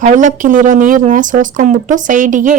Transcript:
ಅವಲಕ್ಕಿಲಿರೋ ನೀರನ್ನ ಸೋಸ್ಕೊಂಡ್ಬಿಟ್ಟು ಸೈಡಿಗೆ.